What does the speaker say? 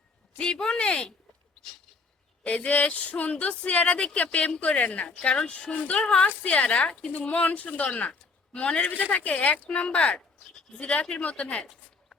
জীবনে এই যে সুন্দর চেহারা দেখে প্রেম করেন না, কারণ সুন্দর হওয়ার চেহারা কিন্তু মন সুন্দর না। মনের ভিতরে থাকে এক নাম্বার জিরাফির মতন। হ্যাঁ।